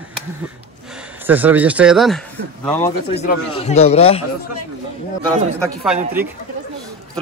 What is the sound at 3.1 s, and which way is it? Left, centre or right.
A man's voice, left.